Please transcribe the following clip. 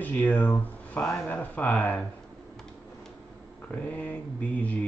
Biggio, 5 out of 5. Craig Biggio.